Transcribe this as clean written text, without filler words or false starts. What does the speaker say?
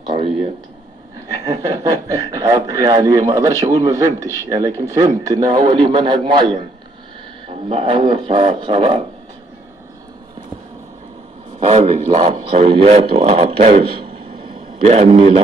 عبقريات. يعني ما أقدرش أقول ما فهمتش يعني، لكن فهمت ان هو ليه منهج معين. أما أنا فقرأت هذه العبقريات وأعترف بأني.